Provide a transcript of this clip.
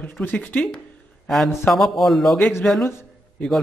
260, and sum of all log x values equals